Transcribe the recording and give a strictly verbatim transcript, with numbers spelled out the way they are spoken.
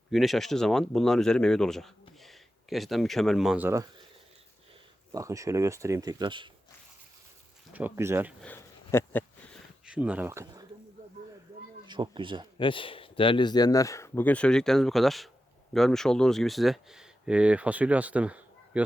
Güneş açtığı zaman bunların üzeri meyve dolacak. Gerçekten mükemmel bir manzara. Bakın şöyle göstereyim tekrar. Çok güzel. Şunlara bakın. Çok güzel. Evet değerli izleyenler, bugün söyleyeceklerimiz bu kadar. Görmüş olduğunuz gibi size e, fasulye hasatını